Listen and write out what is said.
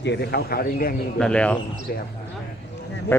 เจอได้ขาวๆแดงๆ นั่นแหล้ว แซ่บ ไป